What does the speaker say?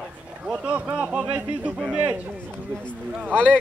Motoca, povestiți după meci! Alex!